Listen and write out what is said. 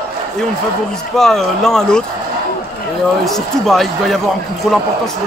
Et on ne favorise pas l'un à l'autre. Et surtout, bah, il doit y avoir un contrôle important sur